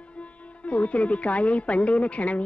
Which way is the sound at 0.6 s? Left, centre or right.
Left.